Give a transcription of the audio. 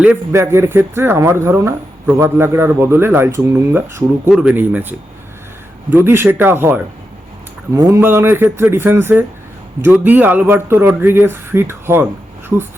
Left ব্যাকের ক্ষেত্রে আমার ধারণা প্রভাত লাকড়ার বদলে লালচুংনুঙ্গা শুরু করবেন এই ম্যাচে। যদি সেটা হয়, মোহনবাগানের ক্ষেত্রে ডিফেন্সে যদি Alberto Rodriguez fit হন, সুস্থ